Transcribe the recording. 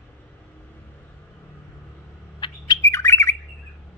(no speech)